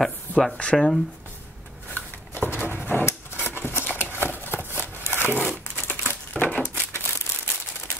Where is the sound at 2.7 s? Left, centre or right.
Left.